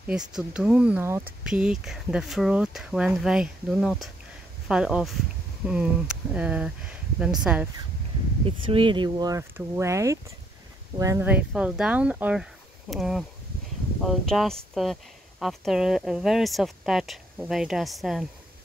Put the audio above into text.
Is to do not pick the fruit when they do not fall off themselves. It's really worth to wait when they fall down, or just after a very soft touch they just